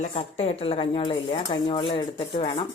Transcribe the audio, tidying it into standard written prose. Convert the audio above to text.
നല്ല കട്ടയായിട്ടുള്ള കഞ്ഞിവെള്ളം ഇല്ലേ, ആ കഞ്ഞിവെള്ളം എടുത്തിട്ട് വേണം.